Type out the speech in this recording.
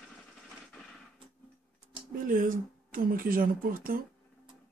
Beleza, estamos aqui já no portão.